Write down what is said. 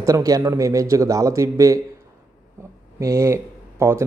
ඇත්තටම කියන්න ඕනේ මේ ඉමේජ් එක දාලා තිබ්බේ මේ පවතින.